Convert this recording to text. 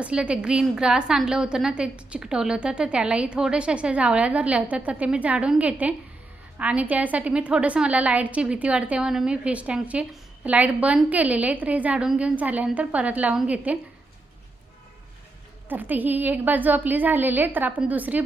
असलं ते green grass आणलं होतं ना, ते चिकटवलं होतं, तर त्यालाही थोड्याशा अशा झावळ्या धरल्या होत्या, तर ते मी झाडून घेते. आणि त्यासाठी मी थोडंसं मला लाईटची भीती वाटते म्हणून मी फिश टँकची लाईट बंद केलेली आहे. तर हे झाडून घेऊन झाल्यानंतर परत लावून घेते. तर ते ही एक बाजू आपली झालेली आहे, तर आपण दुसरी.